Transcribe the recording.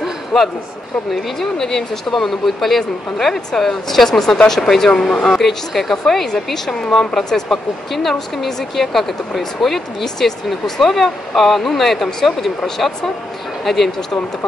Ладно, пробное видео. Надеемся, что вам оно будет полезным и понравится. Сейчас мы с Наташей пойдем в греческое кафе и запишем вам процесс покупки на русском языке, как это происходит в естественных условиях. Ну, на этом все. Будем прощаться. Надеемся, что вам это понравилось.